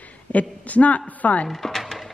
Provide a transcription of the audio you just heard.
It's not fun.